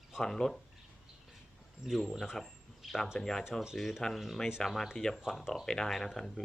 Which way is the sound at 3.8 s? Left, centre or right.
Centre.